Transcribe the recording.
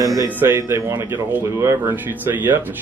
And they'd say they want to get a hold of whoever, and she'd say yep, and